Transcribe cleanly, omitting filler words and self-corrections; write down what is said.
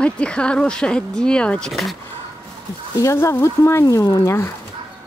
Ты хорошая девочка. Ее зовут Манюня.